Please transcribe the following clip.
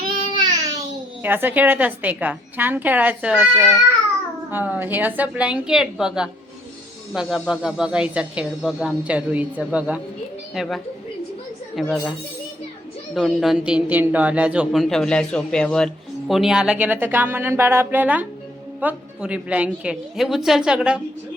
हे असं खेळत असते का? छान खेळायचं असं. हे असं ब्लँकेट बघा बघा बघा बघा, हिचा खेळ बघा, आमच्या रुईचं बघा. हे बघ, हे बघा, दोन दोन तीन तीन डॉल्या झोपून ठेवल्या सोफ्यावर. कोणी आला गेला तर का म्हणून बाळा आपल्याला? बघ, पुरी ब्लँकेट. हे उचल सगळं.